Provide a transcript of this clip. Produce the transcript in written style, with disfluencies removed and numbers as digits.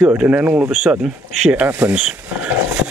Good, and then all of a sudden, shit happens.